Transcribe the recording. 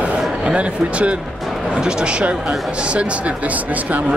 And then if we turn, and just to show how sensitive this camera